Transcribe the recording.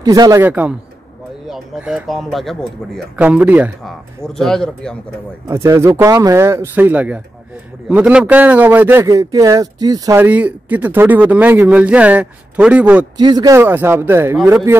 किसा लगा काम? भाई हमने तो काम लगा बहुत बढ़िया। काम बढ़िया है। हाँ, और जायज रुपया हम करे भाई। अच्छा, जो काम है सही लगा। हाँ, बहुत बढ़िया। मतलब कहने का भाई देख के है, चीज सारी कितनी थोड़ी बहुत महंगी मिल जाए, थोड़ी बहुत चीज का हिसाब तो है। रुपये।